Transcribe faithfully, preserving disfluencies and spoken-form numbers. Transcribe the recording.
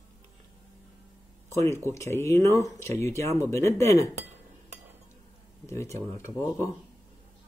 Con il cucchiaino ci aiutiamo bene bene. Ne mettiamo un altro poco.